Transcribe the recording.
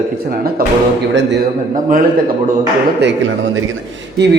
കിച്ചണാണ്. Cupboard work ഇവിടെ തീർന്നിട്ടുണ്ട്. മേളിലത്തെ cupboard വർക്കുകൾ തേക്കിലാണ് വന്നിരിക്കുന്നത്. ഈ.